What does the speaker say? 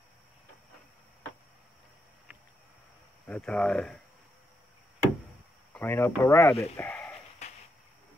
That's how I clean up a rabbit.